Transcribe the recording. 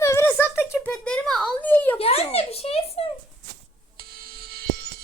Öbür hesaptaki petlerimi al diye yapıyorum. Ya anne, bir şey söyle.